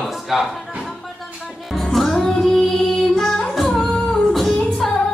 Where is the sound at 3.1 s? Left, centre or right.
Centre.